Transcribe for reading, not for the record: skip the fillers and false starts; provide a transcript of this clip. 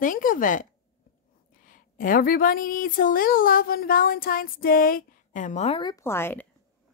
think of it. Everybody needs a little love on Valentine's Day, Emma replied.